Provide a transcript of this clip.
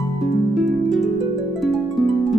(no speech)